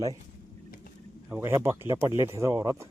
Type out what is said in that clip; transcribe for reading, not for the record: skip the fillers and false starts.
बघा, ह्या बाटल्या पडल्यात ह्याच्या वावरात.